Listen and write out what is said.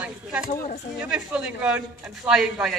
Kestrel, you'll be fully grown and flying by